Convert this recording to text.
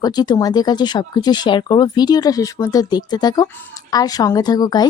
করছি, তোমাদের কাছে সব কিছু শেয়ার করবো। ভিডিওটা শেষ পর্যন্ত দেখতে থাকো আর সঙ্গে থাকো গাইস।